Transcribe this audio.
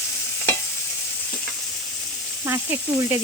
মাছটা একটু উল্টে।